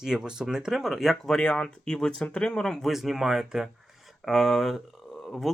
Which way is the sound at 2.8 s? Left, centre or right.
Centre.